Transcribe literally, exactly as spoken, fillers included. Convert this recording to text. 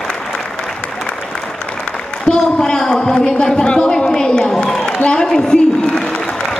Todos parados aplaudiendo a estas dos estrellas. Claro que sí.